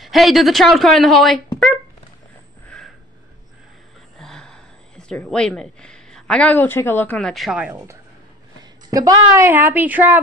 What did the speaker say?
Hey, there's a child crying in the hallway. Burp. Wait a minute. I gotta go take a look on the child. Goodbye, happy travel.